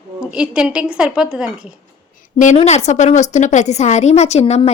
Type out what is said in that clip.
ఇది తింటే ఇంక సరిపోద్ది దానికి. నేను నరసాపురం వస్తున్న ప్రతిసారి మా చిన్నమ్మ.